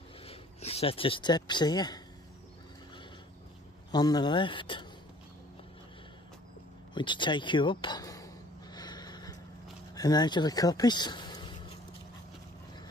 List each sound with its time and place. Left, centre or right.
0.2 s speech: left
3.9 s speech: centre
6.9 s speech: centre
8.7 s a sound: centre
9.9 s speech: centre